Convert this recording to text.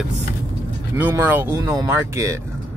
It's numero uno market.